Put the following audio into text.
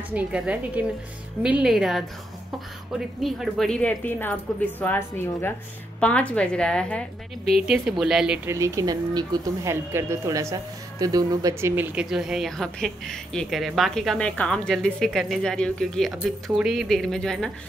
नहीं कर रहा है, लेकिन मिल नहीं रहा था और इतनी हड़बड़ी रहती है ना, आपको विश्वास नहीं होगा। 5 बज रहा है। मैंने बेटे से बोला है लिटरली कि नन्ही को तुम हेल्प कर दो थोड़ा सा, तो दोनों बच्चे मिलके जो है यहाँ पे ये करें। बाकी का मैं काम जल्दी से करने जा रही हूँ क्योंकि अभी थोड़ी ही देर में जो है ना।